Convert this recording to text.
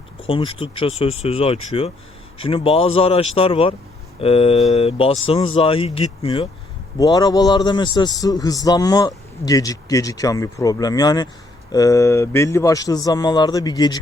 Konuştukça söz sözü açıyor. Şimdi bazı araçlar var. Bassanız dahi gitmiyor. Bu arabalarda mesela hızlanma geciken bir problem. Yani belli başlı hızlanmalarda bir gecikme.